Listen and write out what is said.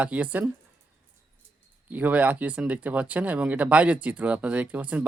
আঁকিয়েছেন, কীভাবে আঁকিয়েছেন দেখতে পাচ্ছেন। এবং এটা বাইরের চিত্র আপনারা দেখতে পাচ্ছেন।